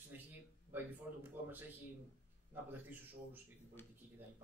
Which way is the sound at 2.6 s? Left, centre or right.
Centre.